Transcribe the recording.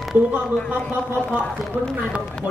กูก็เอามือเคาะเคาะเคาะเคาะเสียงคนข้างในบางคน